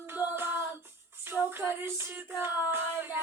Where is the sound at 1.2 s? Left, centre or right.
Right.